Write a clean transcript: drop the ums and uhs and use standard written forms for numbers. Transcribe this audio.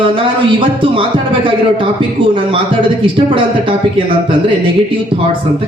ನಾನು ಇವತ್ತು ಮಾತಾಡಬೇಕಾಗಿರೋ ಟಾಪಿಕ್, ನಾನು ಮಾತಾಡೋದಕ್ಕೆ ಇಷ್ಟಪಡೋಂಥ ಟಾಪಿಕ್ ಏನಂತಂದ್ರೆ ನೆಗೆಟಿವ್ ಥಾಟ್ಸ್ ಅಂತ.